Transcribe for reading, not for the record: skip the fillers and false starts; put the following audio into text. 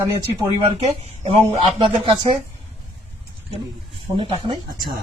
জানিয়েছি পরিবারকে এবং আপনাদের কাছে ফোনে টাকা নেই। আচ্ছা।